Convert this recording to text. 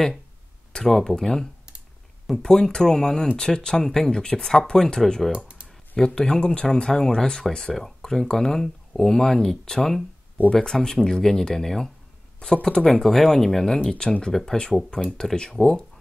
들어가 보면 포인트로만은 7164포인트를 줘요. 이것도 현금처럼 사용을 할 수가 있어요. 그러니까는 52,536엔이 되네요. 소프트뱅크 회원이면은 2985포인트를 주고,